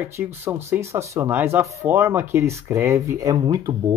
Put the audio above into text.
Artigos são sensacionais, a forma que ele escreve é muito boa.